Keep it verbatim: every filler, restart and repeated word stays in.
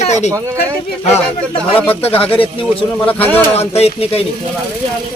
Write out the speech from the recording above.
काही नाही. हा, मला फक्त घागर येत नाही उचलून, मला खांद्यावर आणता येत नाही, काही नाही.